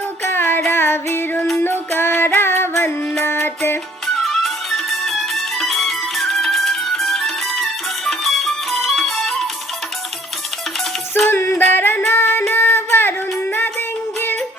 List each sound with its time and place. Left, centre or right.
0.3 s music: left
4.0 s music: centre
11.3 s music: left